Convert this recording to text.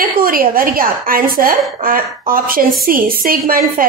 கூறியவர் யார்? Answer option C Sigmund.